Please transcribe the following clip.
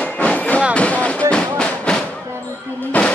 Dan kini.